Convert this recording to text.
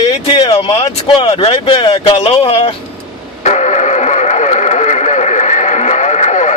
ATL, Mod Squad, right back. Aloha. Mod Squad.